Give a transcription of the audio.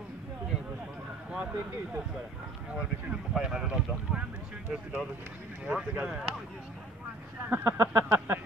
Marték kiütött vele. Norbi kiütött a fejem elő labda. Jött ide az.